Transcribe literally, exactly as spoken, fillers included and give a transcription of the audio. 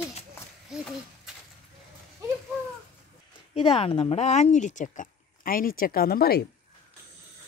ഇതാണ് നമ്മുടെ ആഞ്ഞിലിച്ചക്ക, അയനിച്ചക്ക എന്നും പറയും.